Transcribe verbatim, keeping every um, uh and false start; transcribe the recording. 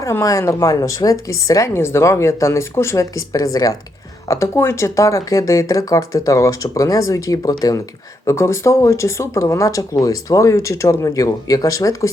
Тара має нормальну швидкість, середнє здоров'я та низьку швидкість перезарядки. Атакуючи, Тара кидає три карти Таро, що пронизують її противників. Використовуючи супер, вона чаклує, створюючи чорну діру, яка швидко.